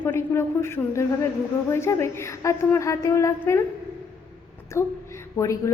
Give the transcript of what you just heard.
বড়িগুলো খুব সুন্দরভাবে গুঁড়ো হয়ে যাবে আর তোমার হাতেও লাগবে না। তো বড়িগুলো।